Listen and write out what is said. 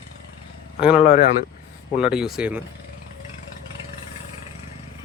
അങ്ങനെയുള്ളവരാണ് കൂടുതലായിട്ട് യൂസ് ചെയ്യുന്നത്.